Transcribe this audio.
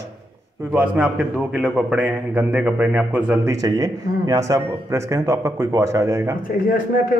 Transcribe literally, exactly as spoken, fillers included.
Quick wash में आपके दो किलो कपड़े हैं, गंदे कपड़े हैं, आपको जल्दी चाहिए, यहाँ से आप प्रेस करें तो आपका क्विक वॉश आ जाएगा। अच्छा, ये इसमें फिर।